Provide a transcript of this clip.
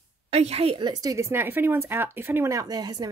Okay, let's do this now. If anyone out there has never